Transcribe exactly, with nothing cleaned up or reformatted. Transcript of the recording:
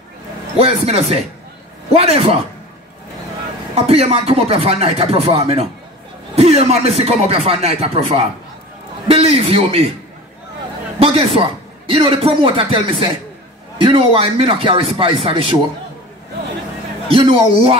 What else me no say? Whatever. A P man come up here for night I perform, you know. P man me see come up here for night I perform. Believe you me. But guess what? You know the promoter tell me say, you know why me not carry Spice on the show? You know why?